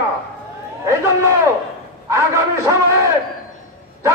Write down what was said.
এই জন্য আগামী সময়ে।